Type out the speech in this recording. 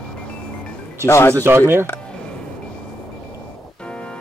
Just use the Dark Mirror?